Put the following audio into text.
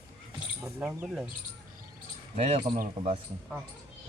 બદલાવ બદલાવ. લઈ લો કમલા કાકા બાસ્કુ. હા.